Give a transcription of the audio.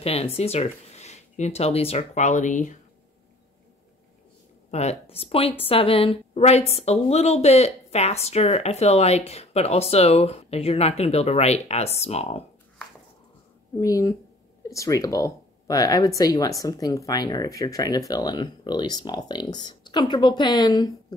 Pens. These are, you can tell these are quality. But this 0.7 writes a little bit faster, I feel like, but also you're not going to be able to write as small. I mean, it's readable, but I would say you want something finer if you're trying to fill in really small things. It's a comfortable pen.